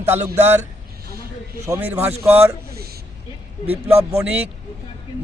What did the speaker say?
Talukdar, Samir Bhaskar, Biplab Banik.